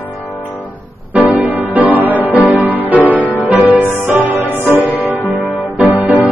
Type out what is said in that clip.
I see.